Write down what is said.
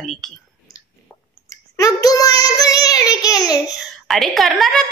की. मग तू मला कधी रेडी केलेस? अरे करणार ना.